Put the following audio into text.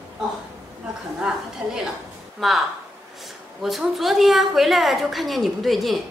哦，那可能啊，他太累了。妈，我从昨天回来就看见你不对劲。